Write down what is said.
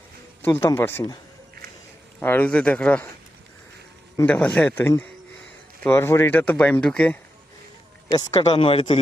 তুলতাম পারছি না। আর ওই যে দেখরা দেওয়ালে তুই তোর পরে এটা তো বাইম ঢুকে এসকাটা মারি তুলি।